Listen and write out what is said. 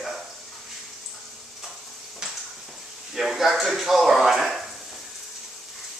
Yeah, we got good color on it.